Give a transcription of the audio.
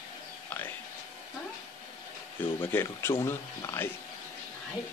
Nej. Jo, hvad gav du? 200? Nej. Nej.